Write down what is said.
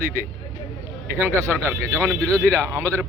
দিতে এখানকার সরকারকে। যখন বিরোধীরা আমাদের।